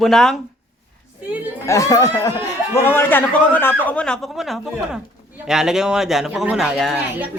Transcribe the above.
Punang? Upo ka muna dyan, upo ka muna, upo ka muna, upo ka muna, upo ka muna. Yan, lagay mo muna dyan, upo ka muna. Yan.